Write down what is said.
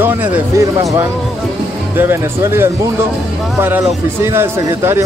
Millones de firmas van de Venezuela y del mundo para la oficina del secretario.